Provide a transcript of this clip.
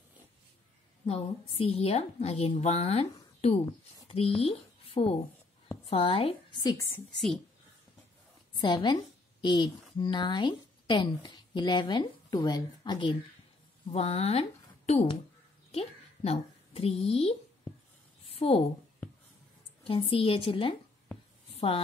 Now see here again 1, 2, 3, 4, 5, 6. See 7, 8, 9, 10, 11, 12. Again 1, 2. Okay. Now 3, 4. Can see here children? 5.